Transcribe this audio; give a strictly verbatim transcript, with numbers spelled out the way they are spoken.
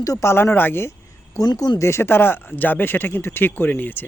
কিন্তু পালানোর আগে কোন কোন দেশে তারা যাবে সেটা কিন্তু ঠিক করে নিয়েছে।